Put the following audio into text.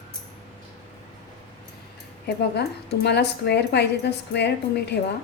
हे बघा, तुम्हाला स्क्वेअर पाहिजे तर स्क्वेअर तुम्ही ठेवा.